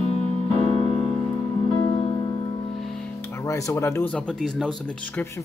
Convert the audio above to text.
All right, so what I do is I put these notes in the description.